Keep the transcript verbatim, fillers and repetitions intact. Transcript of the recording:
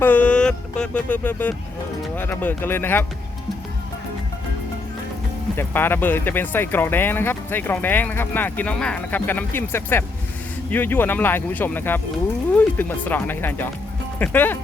เปิดเปิดเปิดเปิดเปิดเปิดโอ้โหระเบิดกันเลยนะครับ จากปลาระเบิดจะเป็นไส้กรอกแดงนะครับไส้กรอกแดงนะครับน่ากินมากๆนะครับกับน้ำจิ้มแซ่บๆยั่วๆน้ำลายคุณผู้ชมนะครับอุ้ยตึงหมดสระนะท่านจ๋อ